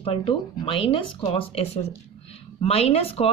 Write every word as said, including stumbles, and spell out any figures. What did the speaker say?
Equal to minus cos S minus cos.